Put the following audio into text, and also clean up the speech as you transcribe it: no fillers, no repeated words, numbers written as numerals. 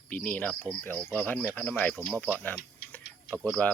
ปีนี้นะครับผมไปเอาพ่อพันธุ์แม่พันธุ์น้ำอ้ายผมมาเพาะนะครับ ปรากฏว่า